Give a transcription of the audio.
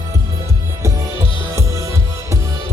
(no speech)